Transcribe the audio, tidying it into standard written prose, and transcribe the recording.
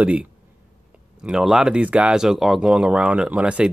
You know, a lot of these guys are going around. When I say